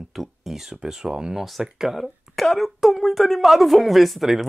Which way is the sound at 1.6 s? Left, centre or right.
Centre.